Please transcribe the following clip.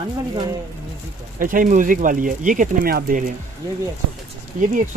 वाली गाड़ी। अच्छा, ये म्यूजिक वाली है। ये कितने में आप दे रहे हैं? ये भी 125। ये भी।